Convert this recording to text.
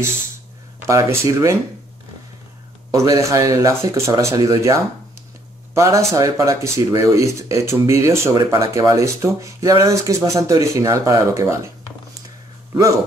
Para qué sirven, os voy a dejar el enlace que os habrá salido ya para saber para qué sirve. He hecho un vídeo sobre para qué vale esto y la verdad es que es bastante original para lo que vale. Luego,